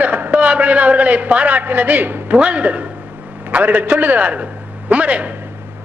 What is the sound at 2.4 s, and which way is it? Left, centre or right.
A man's voice, right.